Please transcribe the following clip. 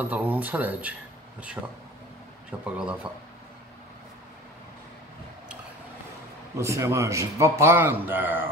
Tanto non si legge, perciò c'è poco da fare. Lo stiamo svappando.